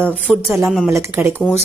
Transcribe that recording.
Foods எல்லாம் நம்மளுக்கு கிடைக்கும்.